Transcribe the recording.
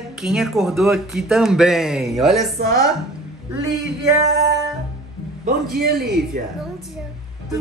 Quem acordou aqui também? Olha só, Lívia! Bom dia, Lívia! Bom dia.